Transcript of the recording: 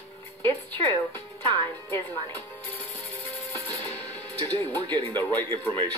It's true, time is money. Today we're getting the right information.